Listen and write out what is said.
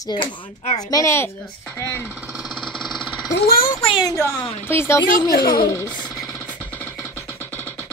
Come on. All right. Spin it. Spin. Who will it land on? Please don't be me.